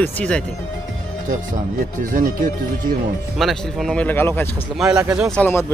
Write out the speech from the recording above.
Siz ayting. 90 712 33 23. Mana shu telefon nomerlarga aloqaga chiqasizlar. Mayli akajon, salomat bo'ling.